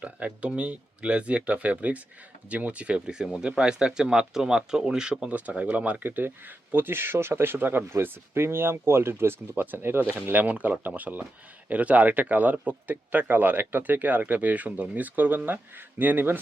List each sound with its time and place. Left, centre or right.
0.0 s speech: right
3.2 s speech: centre; by 10.0 s right
10.3 s speech: right